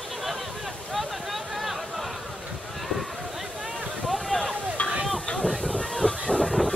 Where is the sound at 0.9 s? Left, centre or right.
Centre.